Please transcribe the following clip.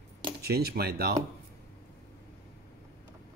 Change my dial.